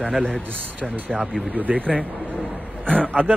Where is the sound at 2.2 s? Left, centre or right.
Right.